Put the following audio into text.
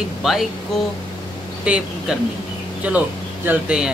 Bike को tape करनी है। चलो चलते हैं।